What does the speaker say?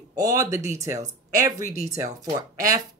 All the details, every detail for F.